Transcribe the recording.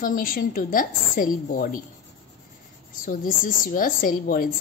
Information to the cell body. So this is your cell body.